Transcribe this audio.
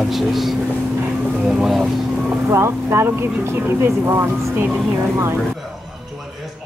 Conscious. And then what else? Well, that'll keep you busy while I'm standing here in line. I'm joined as